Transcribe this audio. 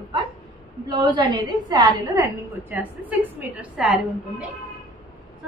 రూపాయలు. బ్లౌజ్ అనేది శారీలో రన్నింగ్ వచ్చేస్తుంది. 6 మీటర్స్ శారీ ఉంటుంది. సో